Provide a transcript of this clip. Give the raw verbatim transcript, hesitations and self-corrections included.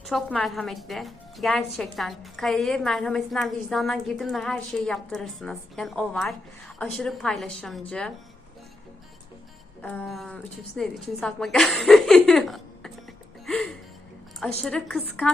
Çok merhametli. Gerçekten. Kaya'yı merhametinden, vicdandan girdim ve her şeyi yaptırırsınız. Yani o var. Aşırı paylaşımcı. Ee, üçüncüsü neydi? Üçüncüsü aklıma gelmiyor. Aşırı kıskanç.